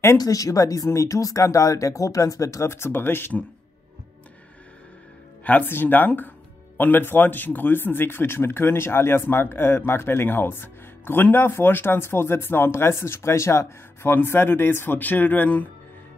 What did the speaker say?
Endlich über diesen MeToo-Skandal, der Koblenz betrifft, zu berichten. Herzlichen Dank und mit freundlichen Grüßen Siegfried Schmidt-König alias Marc Bellinghaus. Gründer, Vorstandsvorsitzender und Pressesprecher von Saturdays for Children.